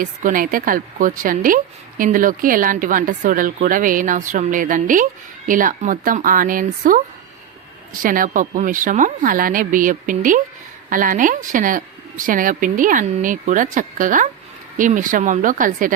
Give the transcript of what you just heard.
వేసుకుని అయితే కలుపుకోవచ్చండి. ఇందులోకి ఎలాంటి వంట సోడాలు కూడా వేయనవసరం లేదండి. ఇలా మొత్తం ఆనియన్స్, శనగపప్పు మిశ్రమం, అలానే బియ్యపిండి, అలానే శనగపిండి అన్నీ కూడా చక్కగా ఈ మిశ్రమంలో కలిసేట.